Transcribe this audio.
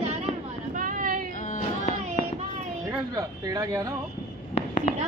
टेढ़ा गया ना वो। सीधा।